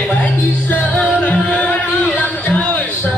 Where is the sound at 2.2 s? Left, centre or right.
Left.